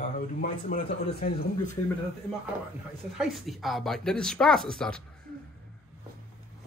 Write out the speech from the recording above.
Aber du meinst immer, dat dat olle Szene Rumgefilme, dat dat immer arbeiten heißt. Das heißt nicht arbeiten, das ist Spaß, ist das.